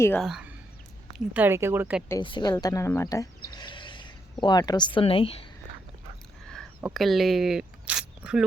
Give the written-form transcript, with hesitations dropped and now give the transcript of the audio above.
ఇక తడిక కూడా కట్టేసి వెళ్తాను అనమాట. వాటర్ వస్తున్నాయి. ఒకళ్ళి ఫుల్.